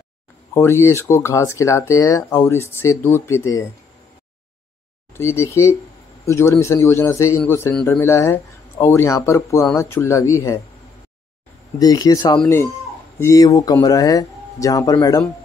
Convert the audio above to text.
और ये इसको घास खिलाते हैं और इससे दूध पीते हैं। तो ये देखिए, उज्ज्वल मिशन योजना से इनको सिलेंडर मिला है और यहाँ पर पुराना चूल्हा भी है। देखिए सामने ये वो कमरा है जहाँ पर मैडम।